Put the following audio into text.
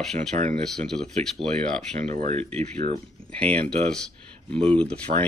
Option of turning this into the fixed blade option to where if your hand does move the frame.